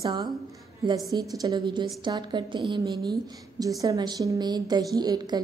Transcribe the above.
लस्सी। तो चलो video start करते हैं। मैंने जूसर मशीन में दही ऐड कर।